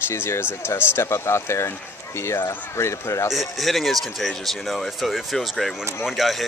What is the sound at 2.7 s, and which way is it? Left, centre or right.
Speech, left.